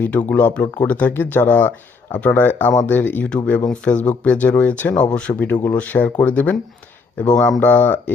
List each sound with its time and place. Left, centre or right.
0.0 s speech: left
3.2 s speech: centre